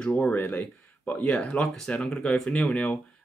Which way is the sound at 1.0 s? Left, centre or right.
Centre.